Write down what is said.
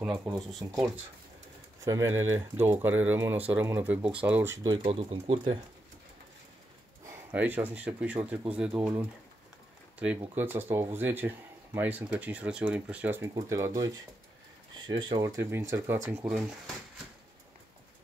Pun acolo sus în colț. Femelele, două care rămân, o să rămână pe boxa lor și doi că o duc în curte. Aici sunt niște puișori trecuți de 2 luni. 3 bucăți, asta au avut 10. Mai sunt încă 5 frățiori împrăștiați prin curte la 2. Și ăștia vor trebui înțărcați în curând.